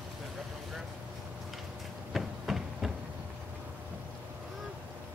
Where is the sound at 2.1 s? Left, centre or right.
Centre.